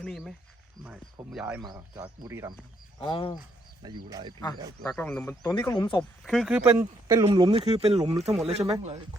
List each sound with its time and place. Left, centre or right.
0.0 s speech: centre
3.0 s speech: centre
3.8 s speech: centre
4.8 s speech: centre
6.2 s speech: centre